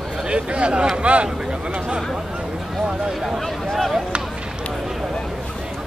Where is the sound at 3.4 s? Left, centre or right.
Centre.